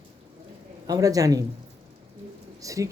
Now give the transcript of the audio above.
আমরা জানি শ্রী।